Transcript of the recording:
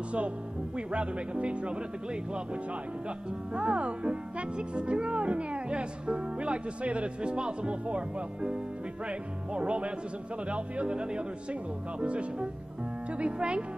So we rather make a feature of it at the Glee Club, which I conduct. Oh, that's extraordinary. Yes, we like to say that it's responsible for, well, to be frank, more romances in Philadelphia than any other single composition. To be frank,